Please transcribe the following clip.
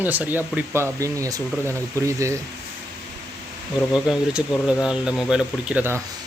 கொஞ்சம் சரியாக பிடிப்பா அப்படின்னு நீங்கள் சொல்கிறது எனக்கு புரியுது. ஒரு பக்கம் விரித்து போடுறதா இல்லை மொபைலை பிடிக்கிறதா?